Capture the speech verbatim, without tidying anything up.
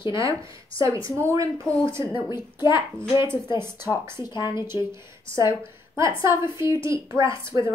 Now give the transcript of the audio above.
You know? So it's more important that we get rid of this toxic energy. So let's have a few deep breaths with